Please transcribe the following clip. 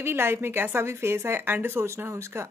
भी लाइफ में कैसा भी फेस आए, एंड सोचना उसका।